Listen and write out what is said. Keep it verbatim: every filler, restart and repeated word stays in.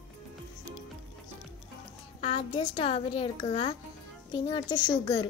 ആദ്യം സ്ട്രോബെറി എടുക്കുക, പിന്നെ കുറച്ച് ഷുഗർ.